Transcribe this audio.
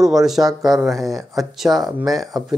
वर्षा कर रहे हैं। अच्छा, मैं अपनी।